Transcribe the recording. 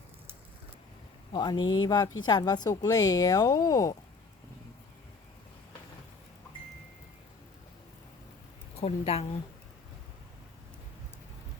อ๋ออันนี้ว่าพี่ชาติว่าสุกแล้ว คนดัง